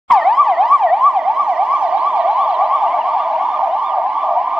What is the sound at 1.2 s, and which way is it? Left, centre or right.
Emergency vehicle, right.